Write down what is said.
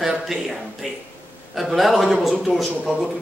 Per TMP. Ebből elhagyom az utolsó tagot.